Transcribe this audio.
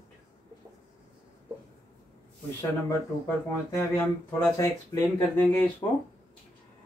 Question number 2 पर पहुंचते हैं। अभी हम थोड़ा सा एक्सप्लेन कर देंगे इसको।